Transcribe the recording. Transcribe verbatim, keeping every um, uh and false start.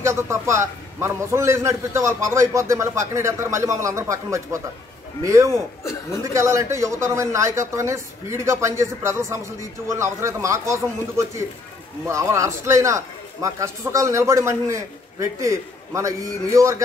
వెళ్తారు తప్ప మన ముసలు లేచి నడిపిస్తే వాళ్ళు పదవి అయిపోద్ది, మళ్ళీ పక్కన ఎడేస్తారు, మళ్ళీ మమ్మల్ని అందరూ పక్కన మర్చిపోతారు. మేము ముందుకెళ్ళాలంటే యువతరమైన నాయకత్వాన్ని స్పీడ్గా పనిచేసి ప్రజల సమస్యలు తీర్చే వాళ్ళని అవసరమైతే మా కోసం ముందుకొచ్చి అవరు అరెస్టులైన మా కష్ట సుఖాలు నిలబడి మనిషిని పెట్టి మన ఈ నియోజకవర్గ.